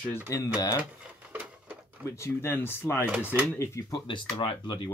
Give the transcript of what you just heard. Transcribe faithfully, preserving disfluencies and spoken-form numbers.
In there, which you then slide this in if you put this the right bloody way.